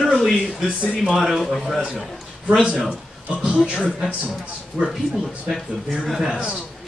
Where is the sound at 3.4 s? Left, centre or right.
Right.